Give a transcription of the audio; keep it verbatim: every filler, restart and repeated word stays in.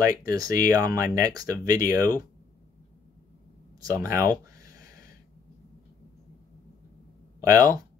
Like to see on my next video somehow. Well,